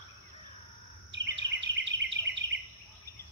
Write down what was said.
(no speech)